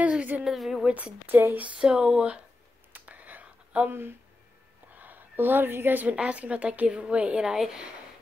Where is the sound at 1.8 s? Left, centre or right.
Centre.